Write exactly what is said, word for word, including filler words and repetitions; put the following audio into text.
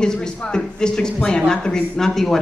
His, res- the district's plan, not the, re- not the audit.